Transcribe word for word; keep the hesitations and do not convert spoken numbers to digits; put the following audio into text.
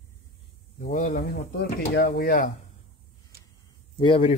Le voy a dar la misma torque y ya voy a voy a verificar.